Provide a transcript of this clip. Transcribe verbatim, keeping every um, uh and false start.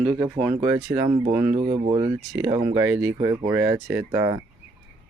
বন্ধুকে ফোন করেছিলাম, বন্ধুকে বলছি এরকম গাড়ি লিক হয়ে পড়ে আছে, তা।